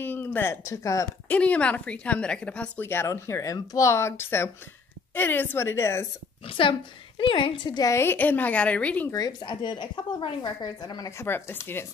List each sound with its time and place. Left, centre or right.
0.0 s a sound: left
0.7 s speech: left
1.3 s a woman's voice: centre
2.8 s a woman's voice: left
3.1 s a woman's voice: left
6.5 s a woman's voice: left
7.8 s a woman's voice: left; by 9.1 s centre
9.1 s a woman's voice: left
11.1 s speech: left